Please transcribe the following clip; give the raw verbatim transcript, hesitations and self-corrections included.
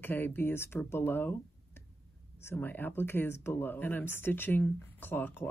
Okay, B is for below. So my applique is below, and I'm stitching clockwise.